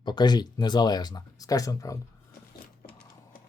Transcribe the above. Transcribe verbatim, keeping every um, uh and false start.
Покажіть, незалежно. Скажіть вам правду.